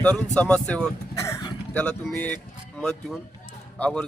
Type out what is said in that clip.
तरुण समाजसेवक, त्याला तुम्ही एक मत देऊन आवर्जून.